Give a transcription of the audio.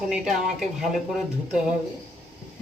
এখন এটা আমাকে ভালো করে ধুতে হবে।